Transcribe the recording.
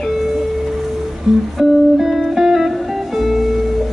(no speech)